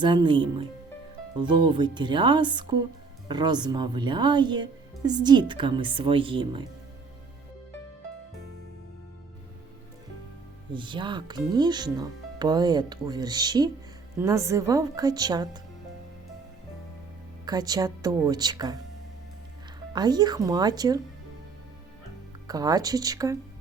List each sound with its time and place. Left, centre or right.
0.0 s speech: centre
10.7 s speech: centre
17.4 s speech: centre
19.9 s speech: centre
22.4 s speech: centre